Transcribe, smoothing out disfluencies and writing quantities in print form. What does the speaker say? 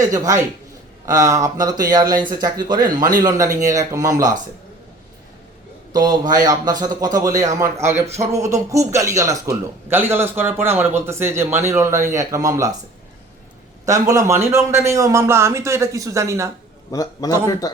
যে ভাই, আপনারা তো এয়ারলাইন্সে চাকরি করেন, মানি লন্ডারিংয়ের একটা মামলা আছে। তো ভাই আপনার সাথে কথা বলে আমার আগে সর্বপ্রথম খুব গালিগালাজ করলো। গালিগালাজ করার পরে আমার বলতেছে যে মানি লন্ডারিংয়ে একটা মামলা আছে। তা আমি বললাম মানি লন্ডারিং মামলা, আমি তো এটা কিছু জানি না। মানে আপনি।